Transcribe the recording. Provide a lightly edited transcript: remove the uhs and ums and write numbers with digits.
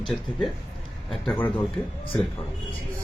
পঞ্চায়েত থেকে একটা করে দলকে সিলেক্ট করা হয়েছে।